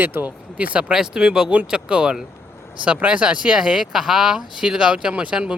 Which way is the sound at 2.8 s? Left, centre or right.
Right.